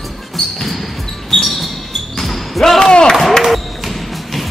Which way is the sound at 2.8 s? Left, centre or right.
Left.